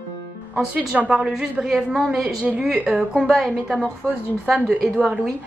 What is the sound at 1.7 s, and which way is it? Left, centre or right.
Speech, centre.